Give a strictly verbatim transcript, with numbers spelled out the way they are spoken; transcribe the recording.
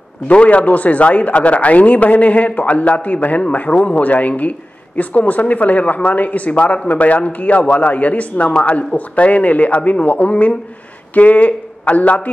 दो या दो से ज़ायद अगर आइनी बहनें हैं तो अल्लाती बहन महरूम हो जाएंगी। इसको मुसन्निफ़ अलैहिर्रहमा ने इस इबारत में बयान किया, वाला यरिसना मअल उख्तैन लिअबिन व उम्मिन, के अल्लाती।